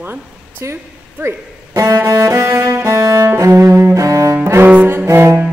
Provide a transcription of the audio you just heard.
1, 2, 3. Accent.